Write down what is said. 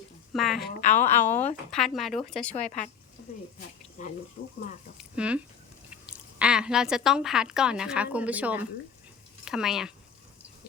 มาเอาพัดมาดูจะช่วยพัด ไม่ผัดงานมันสุกมากหรอก หืมอ่ะ เราจะต้องพัดก่อนนะคะ คุณผู้ชมทำไมอ่ะ